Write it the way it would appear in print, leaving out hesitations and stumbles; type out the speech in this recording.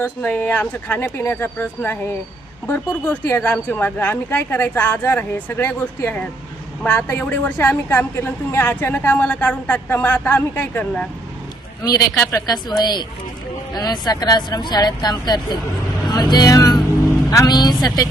प्रश्न आहे, आमचं खाण्यापिण्याचा प्रश्न आहे, भरपूर गोष्टी आहेत आमच्या मागं. आम्ही काय करायचं? आजार आहे, सगळ्या गोष्टी आहेत. मग आता एवढे वर्ष आम्ही काम केलं आणि तुम्ही अचानक आम्हाला काढून टाकता, मग आता आम्ही काय करणार? मी रेखा प्रकाश वये, साखर आश्रम शाळेत काम करते. म्हणजे आम्ही.